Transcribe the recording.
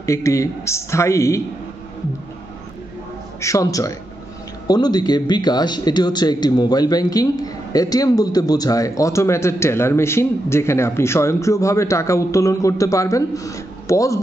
একটি স্থায়ী সঞ্চয়। অন্যদিকে বিকাশ, এটি হচ্ছে একটি mobile banking. ATM বলতে বোঝায় automated teller machine, যেখানে আপনি স্বয়ংক্রিয়ভাবে টাকা উত্তোলন করতে পারবেন। পজ।